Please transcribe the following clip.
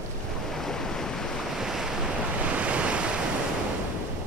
(no speech)